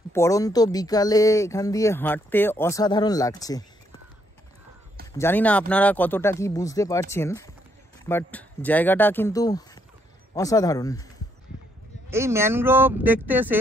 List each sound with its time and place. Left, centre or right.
0.1 s speech: centre
5.1 s speech: centre
12.1 s speech: centre